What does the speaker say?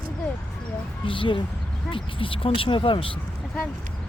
Burada yapıyor. Rüzgar'ım bir konuşma yapar mısın? Efendim?